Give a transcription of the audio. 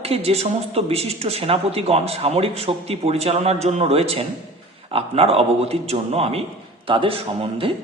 যে সমস্ত বিশিষ্ট সেনাপতিগণ সামরিক শক্তি পরিচালনার জন্য রয়েছেন, আপনার অবগতির জন্য আমি তাদের সম্বন্ধে।